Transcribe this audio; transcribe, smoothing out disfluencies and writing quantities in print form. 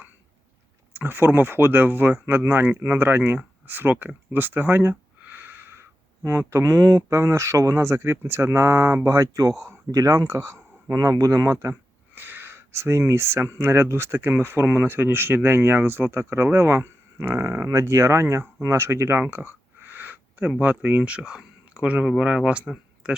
Форма входить в надранні сроки достигання. Тому певне, що вона закріпиться на багатьох ділянках, вона буде мати своє місце. Наряду з такими формами на сьогоднішній день, як Золота королева, Надія рання на наших ділянках та й багато інших. Кожен вибирає, власне, те,